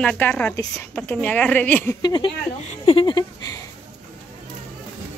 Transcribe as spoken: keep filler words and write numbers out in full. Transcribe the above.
Una garra, dice, para que me agarre bien.